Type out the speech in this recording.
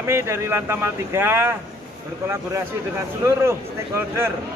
Kami dari Lantamal 3 berkolaborasi dengan seluruh stakeholder.